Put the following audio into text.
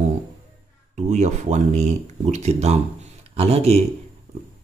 2F1ని గుర్తిద్దాం. అలాగే.